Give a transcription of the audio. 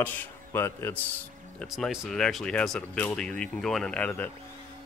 But it's nice that it actually has that ability that you can go in and edit it.